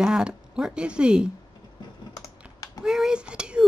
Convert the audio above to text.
Dad? Where is he? Where is the dude?